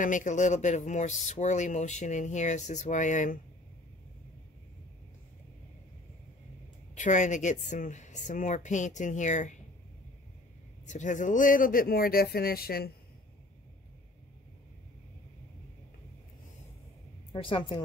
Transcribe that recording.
I make a little bit of more swirly motion in here. This is why I'm trying to get some more paint in here, so it has a little bit more definition or something.